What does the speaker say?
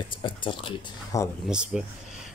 الترقيد. هذا بالنسبة.